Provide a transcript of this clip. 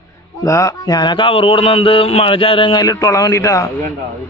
ഇതാ ഞാനാ കവർ കൊടുന്നത് മഴ ചാരങ്ങാലും ഇട്ടോളാൻ വേണ്ടിട്ടാ.